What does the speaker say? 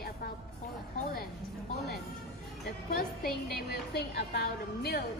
About Poland, the first thing they will think about the milk.